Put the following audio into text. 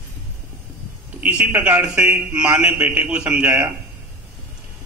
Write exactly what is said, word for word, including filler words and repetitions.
तो इसी प्रकार से माँ ने बेटे को समझाया।